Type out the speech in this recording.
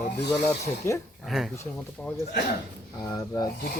দুই বেলা থেকে 20-এর মতো পাওয়া গেছে। আর দুটো।